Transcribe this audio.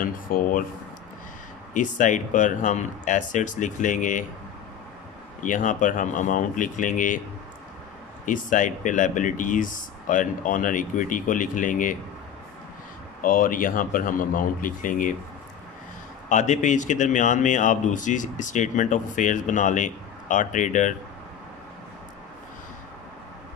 4। इस साइड पर हम एसेट्स लिख लेंगे, यहाँ पर हम अमाउंट लिख लेंगे, इस साइड पे liabilities and honour equity को लिख लेंगे और यहाँ पर हम अमाउंट लिख लेंगे। आधे पेज के दरमियान में आप दूसरी statement of affairs बना लें, आ ट्रेडर।